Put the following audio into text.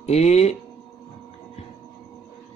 Et.